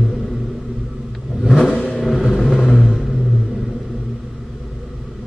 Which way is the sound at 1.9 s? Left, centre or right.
Centre.